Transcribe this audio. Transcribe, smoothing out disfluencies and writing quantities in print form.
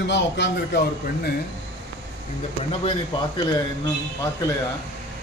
உட்காந்துருக்கா ஒரு பெண்ணு. இந்த பெண்ணை போய் நீ பார்க்கலையா? இன்னும் பார்க்கலையா?